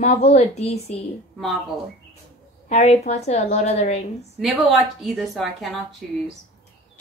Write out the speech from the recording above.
Marvel or DC? Marvel. Harry Potter or Lord of the Rings? Never watched either, so I cannot choose.